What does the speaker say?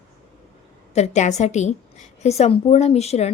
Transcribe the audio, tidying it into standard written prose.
तर त्यासाठी हे संपूर्ण मिश्रण.